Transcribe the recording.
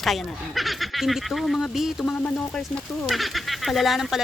Kaya natin. Hindi to, mga bi, itong mga manokers na to. Palala ng palala.